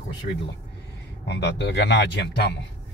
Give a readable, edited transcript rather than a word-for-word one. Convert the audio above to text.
Svidlo. Onda da ga nađem tamo.